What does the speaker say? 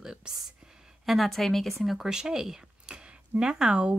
Loops. And that's how you make a single crochet. Now